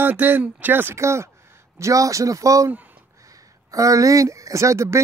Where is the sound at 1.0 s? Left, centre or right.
Right.